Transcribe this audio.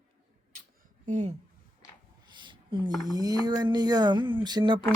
ఇవన్నీ ఇక చిన్నప్పుడు.